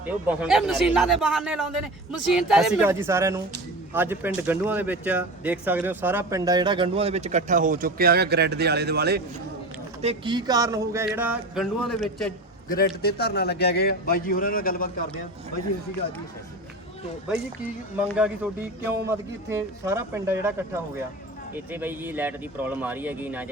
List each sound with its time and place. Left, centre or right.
0.0 s speech: centre; by 9.2 s right
10.0 s speech: centre
12.6 s a man's voice: left
18.2 s speech: centre
21.5 s speech: centre